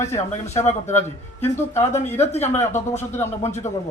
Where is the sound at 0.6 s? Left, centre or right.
Left.